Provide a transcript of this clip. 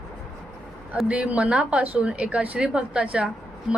अगदी मनापासून एका श्रीभक्ताच्या.